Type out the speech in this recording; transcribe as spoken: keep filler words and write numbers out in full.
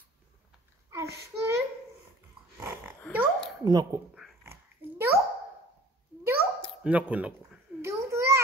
नको. नको नको.